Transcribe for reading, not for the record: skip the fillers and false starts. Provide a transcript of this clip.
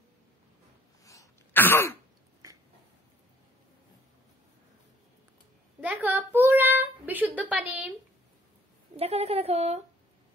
দেখো পুরা বিশুদ্ধ পানি, দেখো দেখো দেখো।